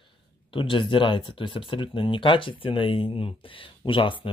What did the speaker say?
Тут же сдирается, то есть абсолютно некачественно и, ну, ужасно.